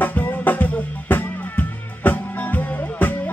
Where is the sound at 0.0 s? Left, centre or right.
Left.